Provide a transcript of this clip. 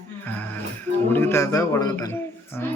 ఉడుకుతుందా ఉడకతాను?